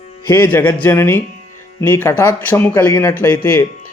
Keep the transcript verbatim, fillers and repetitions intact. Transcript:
హే జగజ్జనని, నీ కటాక్షము కలిగినట్లయితే.